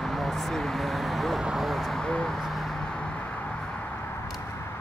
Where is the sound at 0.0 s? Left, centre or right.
Centre.